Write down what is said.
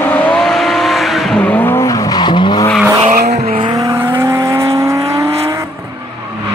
(no speech)